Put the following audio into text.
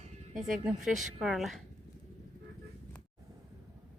এই যে একদম ফ্রেশ করলা।